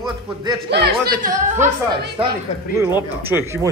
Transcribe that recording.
Otkud dečki ovdje će, slušaj, stani kad pričam. Koju loptu čovjek imao.